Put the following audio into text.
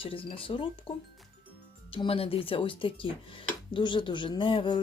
Через м'ясорубку. У мене, дивіться, ось такі дуже-дуже невеликі.